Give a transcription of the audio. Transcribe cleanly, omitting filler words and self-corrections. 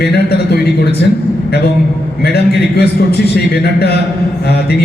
Banner তারা তৈরি করেছেন এবং ম্যাডামকে রিকোয়েস্ট করছি সেই ব্যানারটা তিনি।